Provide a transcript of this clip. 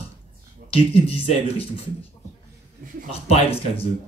Geht in dieselbe Richtung, finde ich. Macht beides keinen Sinn.